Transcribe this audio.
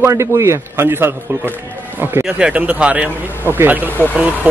Quantity पूरी है? हाँ जी sir, full quantity. Okay, ऐसे आइटम दिखा रहे हैं हम जी। ओके। आजकल।